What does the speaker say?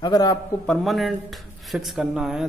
अगर आपको permanent fix करना है।